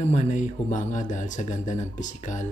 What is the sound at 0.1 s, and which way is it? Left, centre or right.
Speech, left.